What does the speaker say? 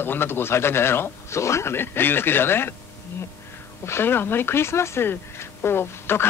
女とこうされたんじゃないの？そうだね。理由付けじゃね。お二人はあまりクリスマスをドカ